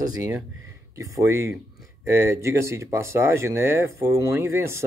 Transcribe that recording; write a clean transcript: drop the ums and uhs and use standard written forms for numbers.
Que foi, diga-se de passagem, né? Foi uma invenção.